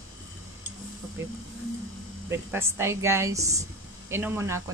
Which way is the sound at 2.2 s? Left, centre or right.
Centre.